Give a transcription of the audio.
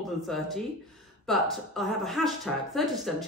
Than 30, but I have a hashtag, 30 STEM.